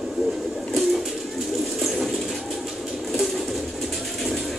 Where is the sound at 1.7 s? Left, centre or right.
Centre.